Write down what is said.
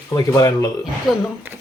അമ്മയ്ക്ക് പറയാനുള്ളത്? എനിക്കൊന്നും.